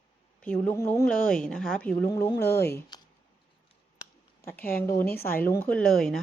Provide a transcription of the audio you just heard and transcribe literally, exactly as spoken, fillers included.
ผิวลุ้งๆเลยนะคะ ผิวลุ้งๆเลย ตะแคงดูนี่สายลุ้งขึ้นเลยนะ